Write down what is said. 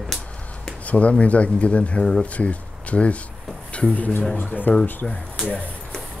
So that means I can get in here, let's see, today's Tuesday, Thursday. Yeah.